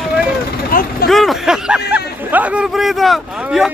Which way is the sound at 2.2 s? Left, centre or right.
Right.